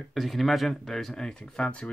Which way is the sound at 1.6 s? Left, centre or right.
Left.